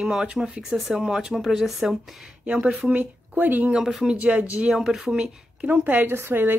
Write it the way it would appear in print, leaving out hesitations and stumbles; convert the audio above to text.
Uma ótima fixação, uma ótima projeção. E é um perfume coringa, é um perfume dia a dia, é um perfume que não perde a sua elegância.